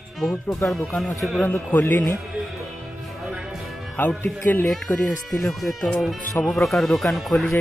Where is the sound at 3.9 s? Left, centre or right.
Left.